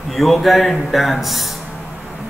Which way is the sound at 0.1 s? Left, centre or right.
Centre.